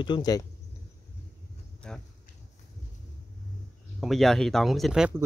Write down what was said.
Chú anh chị. Đó. Còn bây giờ thì Toàn cũng xin phép.